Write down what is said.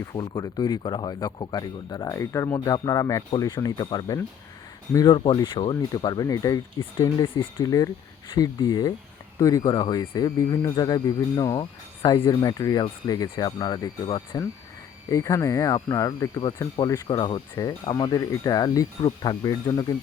ফুল করে তৈরি করা হয় দক্ষ কারিগর দ্বারা। এটার মধ্যে আপনারা ম্যাট পলিশও নিতে পারবেন, মিরর পলিশও নিতে পারবেন। এটাই স্টেনলেস স্টিলের শিট দিয়ে তৈরি করা হয়েছে। বিভিন্ন জায়গায় বিভিন্ন সাইজের ম্যাটেরিয়ালস লেগেছে, আপনারা দেখতে পাচ্ছেন। এইখানে আপনার দেখতে পাচ্ছেন পলিশ করা হচ্ছে। আমাদের এটা লিক প্রুফ থাকবে, এর জন্য কিন্তু।